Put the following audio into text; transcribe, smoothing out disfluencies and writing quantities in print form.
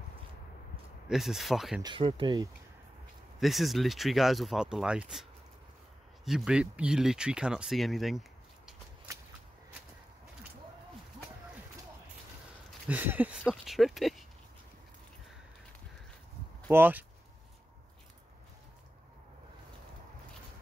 This is fucking trippy. This is literally, guys, without the lights. You literally cannot see anything. This is so trippy. What?